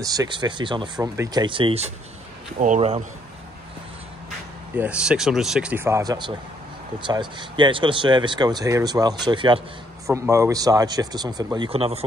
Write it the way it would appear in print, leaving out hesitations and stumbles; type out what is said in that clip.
The 650s on the front, BKTs all round. Yeah, 665s actually. Good tyres. Yeah, it's got a service going to here as well. So if you had front mower with side shift or something, well, you couldn't have a front